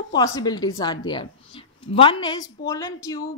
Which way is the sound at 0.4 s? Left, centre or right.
Centre.